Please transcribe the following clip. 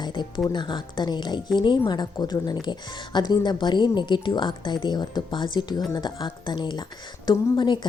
ಇದೆ, ಪೂರ್ಣ ಆಗ್ತಾನೇ ಇಲ್ಲ. ಏನೇ ಮಾಡೋಕ್ಕೋದ್ರೂ ನನಗೆ ಅದರಿಂದ ಬರೀ ನೆಗೆಟಿವ್ ಆಗ್ತಾಯಿದೆ ಹೊರತು ಪಾಸಿಟಿವ್ ಅನ್ನೋದು ಆಗ್ತಾನೇ ಇಲ್ಲ. ತುಂಬಾ.